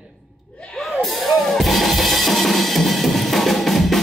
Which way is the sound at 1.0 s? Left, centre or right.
Centre.